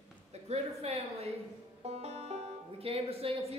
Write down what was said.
The Critter family. We came to sing a few